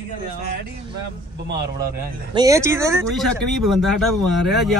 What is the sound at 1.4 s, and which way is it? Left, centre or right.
Speech, right.